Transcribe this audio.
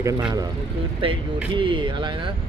กันมาเหรอ คือเตะอยู่ที่อะไรนะ